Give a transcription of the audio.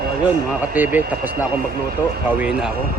So yun mga ka-TV, tapos na ako magluto. Pauwi na ako.